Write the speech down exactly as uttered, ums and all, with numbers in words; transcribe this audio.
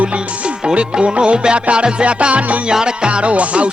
ওরে কোনো better জেটা near কারো হাউস।